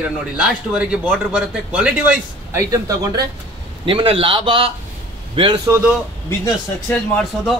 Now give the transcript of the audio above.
ನೋಡಿ, ಲಾಸ್ಟ್ ವರೆಗೆ ಬಾರ್ಡರ್ ಬರುತ್ತೆ. Quality wise item ತಗೊಂಡ್ರೆ ನಿಮ್ಮನ್ನ ಲಾಭ ಬೆಳೆಸೋದು, ಬಿಸ್ನೆಸ್ ಸಕ್ಸಸ್ ಮಾಡಿಸೋದು.